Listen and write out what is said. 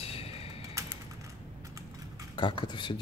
Как это все